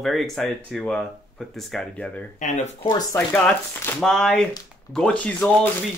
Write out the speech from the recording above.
Very excited to put this guy together. And of course I got my Gochizos. We